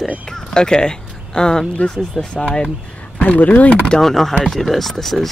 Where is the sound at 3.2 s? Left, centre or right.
Left.